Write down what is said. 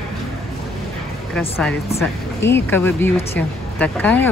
Красавица. И КВ Бьюти. Такая.